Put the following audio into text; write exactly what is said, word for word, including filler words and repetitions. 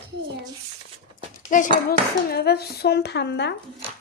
Arkadaşlar, bu sığmıyor ve son pembe.